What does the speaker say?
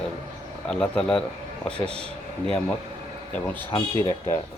আল্লাহ তাআলার অশেষ নিয়ামত এবং শান্তির একটা।